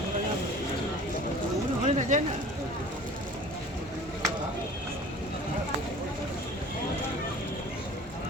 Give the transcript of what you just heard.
Mana nak jalan?